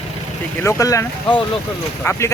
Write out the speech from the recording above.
ठीक आहे, लोकलला ना? हो, लोकल लोकल. आपली.